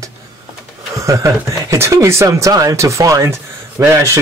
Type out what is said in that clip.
It took me some time to find where I should